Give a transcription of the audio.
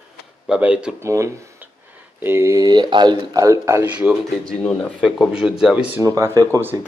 Babay tout moun. E al jwe, m te di nou n ap fè kòb jodi a wi, si nou pa fè kòb se.